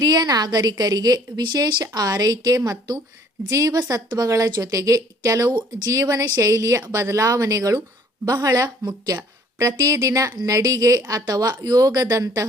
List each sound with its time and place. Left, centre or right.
0.0 s a woman's voice: right
3.5 s a woman's voice: right
5.5 s speech: right
5.9 s a woman's voice: right
8.2 s a woman's voice: right
10.3 s a woman's voice: right